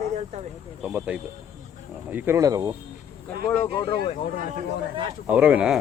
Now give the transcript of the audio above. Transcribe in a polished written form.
95. ಹಾಂ, ಈ ಕರುಗಳವು? ಕರುಗಳು ಗೌಡ್ರವು. ಅವರವೇನಾ?